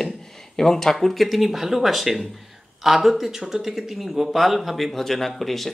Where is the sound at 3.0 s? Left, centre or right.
Centre.